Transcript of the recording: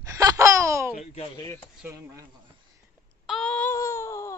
Oh! So you go here, turn round like that. Oh!